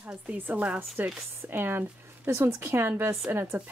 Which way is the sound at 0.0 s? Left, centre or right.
Right.